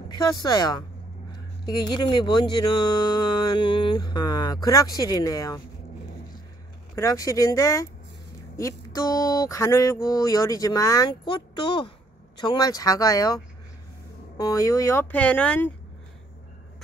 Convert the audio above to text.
폈어요. 이게 이름이 뭔지는 그락실이네요. 그락실인데 잎도 가늘고 여리지만 꽃도 정말 작아요. 요 옆에는